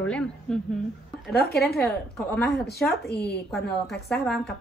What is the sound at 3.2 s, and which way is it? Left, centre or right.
Speech, left.